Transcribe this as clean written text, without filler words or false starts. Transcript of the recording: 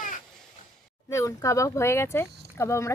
দেখুন কাবাব হয়ে গেছে, কাবাব আমরা।